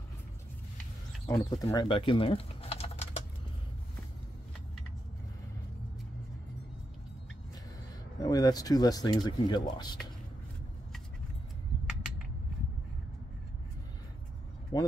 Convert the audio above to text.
I'm going to put them right back in there. That way that's two less things that can get lost. One